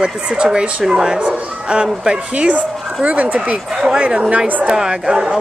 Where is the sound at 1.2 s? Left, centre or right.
Right.